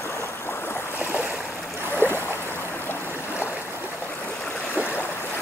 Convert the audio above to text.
(no speech)